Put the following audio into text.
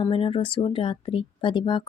ആമനർ റസൂൽ രാത്രി പതിവാക്കുക.